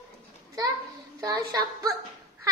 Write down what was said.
Sa shop.